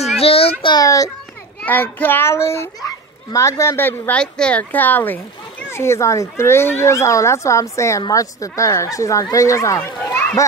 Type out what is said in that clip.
June 3rd, and Callie, my grandbaby right there, Callie, she is only 3 years old. That's why I'm saying March the 3rd. She's only 3 years old. But